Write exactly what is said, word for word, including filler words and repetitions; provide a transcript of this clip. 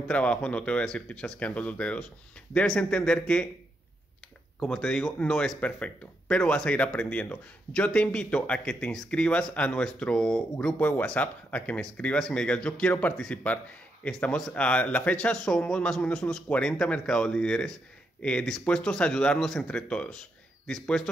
Trabajo, no te voy a decir que chasqueando los dedos. Debes entender que, como te digo, no es perfecto, pero vas a ir aprendiendo. Yo te invito a que te inscribas a nuestro grupo de WhatsApp, a que me escribas y me digas, yo quiero participar. Estamos a la fecha, somos más o menos unos cuarenta mercado líderes, eh, dispuestos a ayudarnos entre todos, dispuestos.